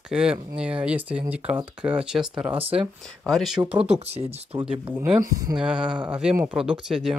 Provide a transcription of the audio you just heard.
Că este indicat că această rasă are și o producție destul de bună. Avem o producție de